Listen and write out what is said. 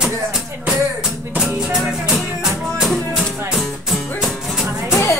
Like 10 minutes would be maybe 5 or 6 minutes, but I.